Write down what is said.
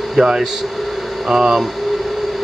Guys.